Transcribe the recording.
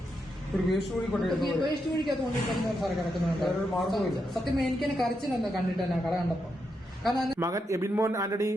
ഒരു വേസ്റ്റ് കുഴി കൊണ്ടിടുന്ന വേസ്റ്റ് കുഴിക്കകത്ത് കൊണ്ടിട്ട് സാർ കിടക്കുന്നുണ്ട്. വേറൊരു മാർഗ്ഗവുമില്ല. സത്യം എനിക്കെന്നെ കരച്ചിലെന്ന് കണ്ടിട്ട് തന്നെ ആ കട കണ്ടപ്പോൾ. കാരണം മകൻ എബിൻമോൻ ആന്റണി.